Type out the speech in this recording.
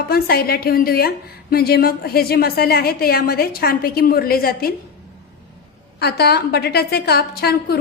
आपण साईडला ठेवून देऊया, म्हणजे मग हे जे मसाले आहेत ते यामध्ये छानपैकी मुरले जातील. आता बटाट्याचे काप छान.